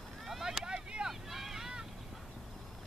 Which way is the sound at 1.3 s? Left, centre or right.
Centre.